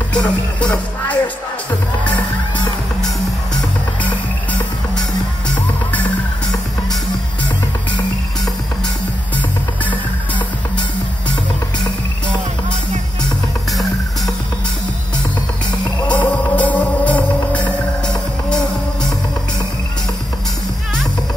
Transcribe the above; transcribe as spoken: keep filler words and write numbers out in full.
When a, when a fire starts to